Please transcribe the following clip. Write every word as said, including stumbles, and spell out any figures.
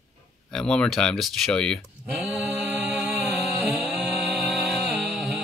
And one more time just to show you.